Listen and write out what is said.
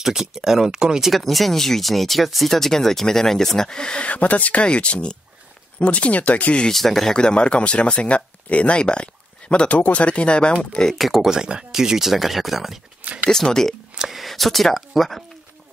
ちょっとこの1月、2021年1月1日現在決めてないんですが、また近いうちに、もう時期によっては91弾から100弾もあるかもしれませんが、ない場合、まだ投稿されていない場合も、結構ございます。91弾から100弾はね。ですので、そちらは、